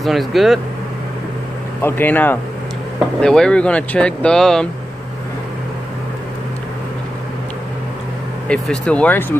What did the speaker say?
This one is good. Okay, now the way we're gonna check the if it still works, we're